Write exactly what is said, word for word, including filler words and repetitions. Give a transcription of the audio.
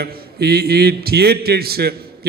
ഈ ഈ തിയേറ്റേഴ്സ്.